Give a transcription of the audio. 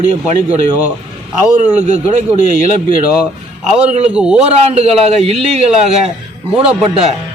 பணிக்கொடையோ அவர்களுக்கு கிடைக்கக்கூடிய இழப்பீடோ அவர்களுக்கு ஓராண்டுகளாக இல்லீகலாக மூடப்பட்ட.